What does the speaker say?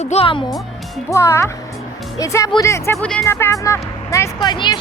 Додому, бо і це буде, напевно, найскладніше.